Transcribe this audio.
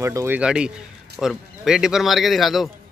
हो गई गाड़ी। और भैया डिपर मार के दिखा दो।